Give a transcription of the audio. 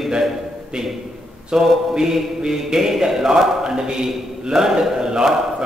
That thing. So we gained a lot and we learned a lot.